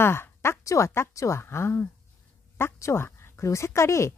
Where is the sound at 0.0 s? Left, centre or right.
Left.